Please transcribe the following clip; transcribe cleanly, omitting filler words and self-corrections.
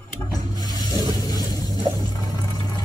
(no speech)